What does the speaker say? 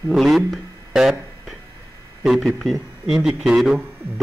Lib app indicator.